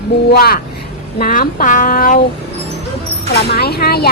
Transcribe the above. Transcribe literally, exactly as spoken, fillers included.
บัว น้ำเปล่า ผลไม้ห้าอย่าง